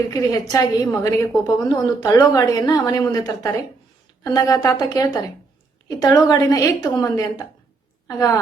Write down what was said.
ಕಿರಿಕಿರಿ ಹೆಚ್ಚಾಗಿ ಮಗನಿಗೆ ಕೋಪ ಬಂದು ಒಂದು ತಳ್ಳೋ ಗಾಡಿಯನ್ನ ಮನೆ ಮುಂದೆ ತರ್ತಾರೆ. ಅಂದಾಗ ತಾತ ಕೇಳ್ತಾರೆ, ಈ ತಳ್ಳೋ ಗಾಡಿನ ಹೇಗೆ ತಗೊಂಬಂದೆ ಅಂತ. ಆಗ.